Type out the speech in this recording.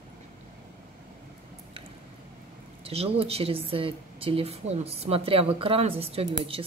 Тяжело через телефон, смотря в экран, застегивать часы.